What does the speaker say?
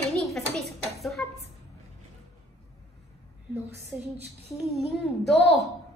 Ninguém vai saber isso, tá são rápidos. Nossa, gente, que lindo!